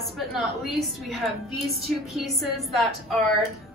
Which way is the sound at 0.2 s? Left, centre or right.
Centre.